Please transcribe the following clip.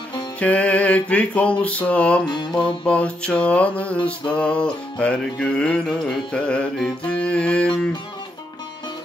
Keklik olsam bahçanızda her gün öterdim.